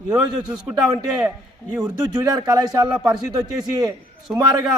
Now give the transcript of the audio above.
ఈరోజు చూసుకుంటా ఉంటే ఈ ఉర్దూ జూనియర్ కళాశాలలో పరిస్థితి వచ్చేసి సుమారుగా.